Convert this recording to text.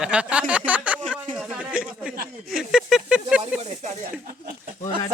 भारी पडेल.